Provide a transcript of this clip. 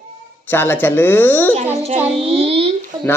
चल चल। चल चल।